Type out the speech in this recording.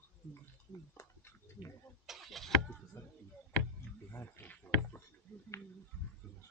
ちょっとさっき見てない方向は少し。